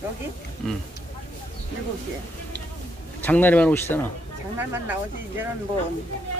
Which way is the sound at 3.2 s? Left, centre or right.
Centre.